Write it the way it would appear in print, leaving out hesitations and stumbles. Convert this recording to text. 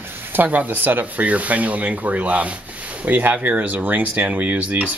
Talk about the setup for your pendulum inquiry lab. What you have here is a ring stand. We use these.